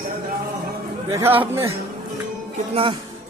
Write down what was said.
देखा आपने कितना।